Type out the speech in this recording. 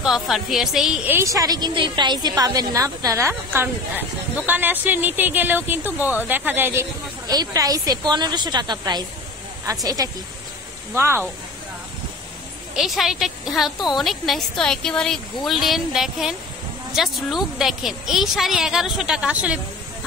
Offer viewers, এই শাড়ি কিন্তু এই প্রাইসে পাবেন না আপনারা, কারণ দোকানে আসলে নিতে গেলেও কিন্তু দেখা যায় যে এই প্রাইসে 1500 টাকা প্রাইস। আচ্ছা এটা কি? ওয়াও, এই শাড়িটা হ্যাঁ তো অনেক নাইস তো, একেবারে গোল্ডেন। দেখেন জাস্ট লুক দেখেন, এই শাড়ি 1100 টাকা। আসলে।